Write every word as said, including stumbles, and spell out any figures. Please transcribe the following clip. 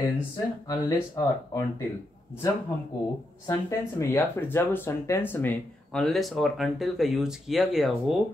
Unless और until, जब हमको सेंटेंस में या फिर जब सेंटेंस में अनलेस और अनटिल का यूज किया गया हो।